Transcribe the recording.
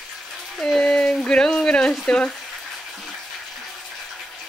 グラングランしてます。